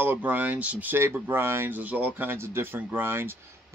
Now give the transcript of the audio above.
Grinds, some saber grinds. There's all kinds of different grinds.